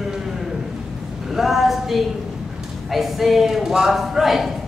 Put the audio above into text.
The last thing I say was right.